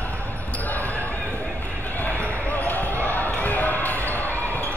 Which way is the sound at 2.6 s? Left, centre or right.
Left.